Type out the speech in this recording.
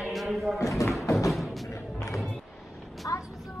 Acho.